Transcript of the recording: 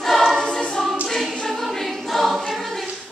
That is their song, with joyful ring, all caroling.